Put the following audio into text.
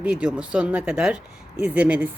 Videomu sonuna kadar izlemenizi.